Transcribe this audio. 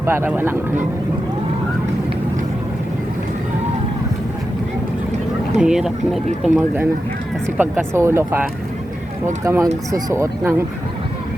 Para walang ano. Mahirap na dito mag ano. Kasi pagka solo ka, huwag ka magsusuot ng